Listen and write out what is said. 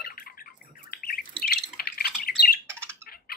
(no speech)